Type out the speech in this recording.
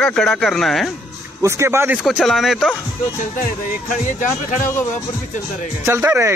खड़ा करना है, उसके बाद इसको चलाना है तो चलता रहता है। ये जहाँ पे खड़ा होगा वहाँ पर भी चलता रहेगा, चलता रहेगा।